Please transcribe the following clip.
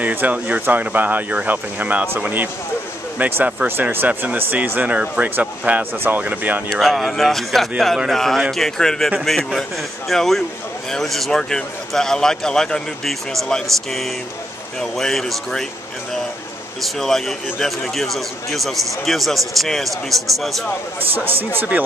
You were talking about how you were helping him out. So when he makes that first interception this season or breaks up a pass, that's all going to be on you, right? No. He's going to be learning from you. I can't credit that to me, but you know, we're just working. I like our new defense. I like the scheme. You know, Wade is great, and just feel like it definitely gives us a chance to be successful. Seems to be a